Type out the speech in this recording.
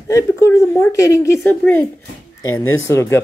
I have to go to the market and get some bread. And this little guppy.